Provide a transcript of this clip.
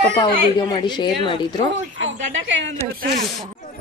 ಪಾಪ ಅವ್ರು ವಿಡಿಯೋ ಮಾಡಿ ಶೇರ್ ಮಾಡಿದ್ರು.